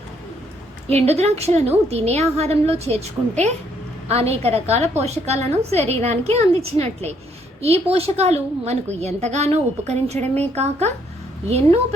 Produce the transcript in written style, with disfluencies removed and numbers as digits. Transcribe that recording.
ఎండు ద్రాక్షలను తినే ఆహారంలో చేర్చుకుంటే అనేక రకాల పోషకాలను శరీరానికి అందించినట్లే. ఈ పోషకాలు మనకు ఎంతగానో ఉపకరించడమే కాక ఎన్నో.